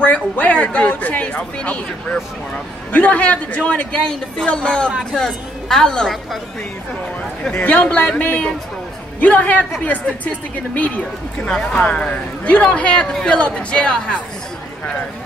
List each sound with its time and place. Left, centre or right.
0.0 s a man's voice: centre
8.2 s a man's voice: left